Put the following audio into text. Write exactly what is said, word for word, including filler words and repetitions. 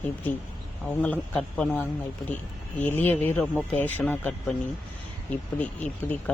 இப்படி அவங்களும் கட் பண்ணுவாங்க. இப்படி எலியவே ரொம்ப பேஷனாக கட் பண்ணி இப்படி இப்படி.